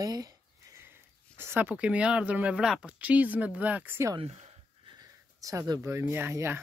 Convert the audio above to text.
Sapo kemi ardhur me vrap, çizmet dhe aksion. Ça do bëjmë, ja, ja.